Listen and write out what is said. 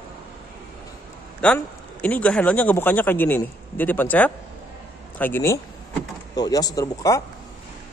Dan ini juga handle-nya ngebukanya kayak gini nih. Dia dipencet kayak gini. Tuh, dia langsung terbuka.